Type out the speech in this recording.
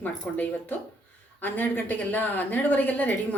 ಮಾಡಿಕೊಂಡೆ ಇವತ್ತು. 12 ಗಂಟೆಗೆಲ್ಲ, 12:30ಗೆಲ್ಲ ರೆಡಿ.